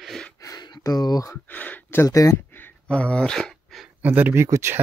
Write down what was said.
तो चलते हैं। और उधर भी कुछ है।